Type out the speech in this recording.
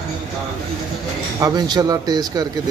अब इंशाल्लाह टेस्ट करके।